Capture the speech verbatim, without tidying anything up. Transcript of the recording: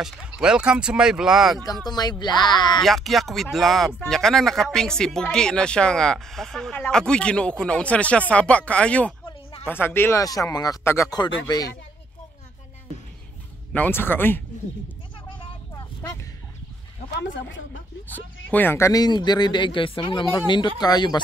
Welcome to my vlog. Welcome to my vlog. Yak yak with love. Nya kanang naka-pink si Bugi na siya nga. Agoy, Ginoo ko na unsa na siya, saba kaayo. Pasagdi na siyang mga taga Cordova. Naunsa ka oy? Huy, ang kaning dire di guys, murag nindot kaayo ba.